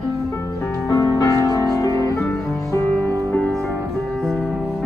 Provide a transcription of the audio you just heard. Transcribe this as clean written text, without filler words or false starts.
(no speech)